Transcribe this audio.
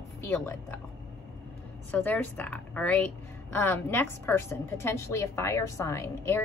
Feel it though. So there's that, all right? Next person, potentially a fire sign,